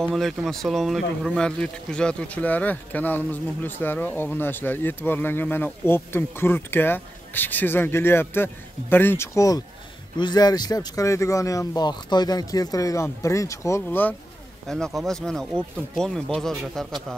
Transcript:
Assalomu alaykum, assalomu alaykum, hurmatli YouTube kuzatuvchilari, kanalimiz muxlislari va obunachilari. E'tiborlangan mana оптом kurtka, qishki sezon kelyapti. Birinchi qo'l o'zlari ishlab chiqaradigani ham bor, Xitoydan keltiradigan birinchi qo'l bular. Anaqa emas, mana оптом полный bozorga tarqatadi.